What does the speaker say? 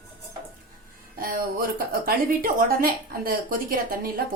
ஒரு கழுவிட்டு உடனே அந்த கொதிக்கிற தண்ணியில.